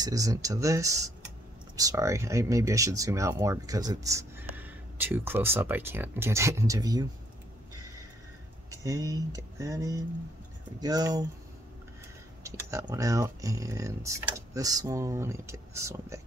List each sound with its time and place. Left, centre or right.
0.0 s speech: centre
8.6 s speech: centre
12.4 s speech: centre